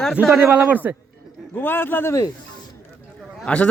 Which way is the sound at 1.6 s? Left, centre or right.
Left.